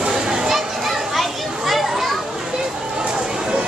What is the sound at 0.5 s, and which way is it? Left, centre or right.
Children playing, centre.